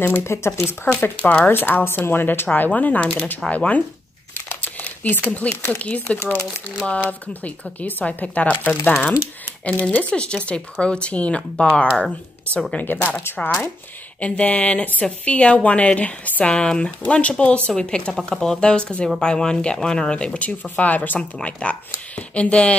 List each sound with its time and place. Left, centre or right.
0.0 s speech: left
4.3 s crumpling: left
5.8 s speech: left
13.4 s speech: centre
21.2 s speech: centre